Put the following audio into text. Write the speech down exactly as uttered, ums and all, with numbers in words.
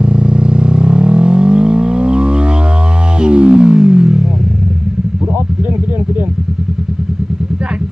Oh, buru out, gedean, gedean, gedean.